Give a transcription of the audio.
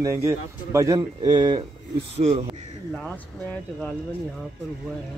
देंगे। भाईजान, इस लास्ट मैच गालिबन यहाँ पर हुआ है।